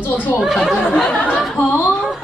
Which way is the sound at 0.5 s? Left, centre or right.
Centre.